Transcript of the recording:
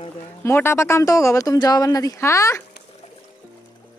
मोटापा कम तो होगा, तुम जाओ नदी। हाँ।